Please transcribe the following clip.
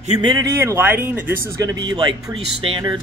Humidity and lighting, this is going to be like pretty standard.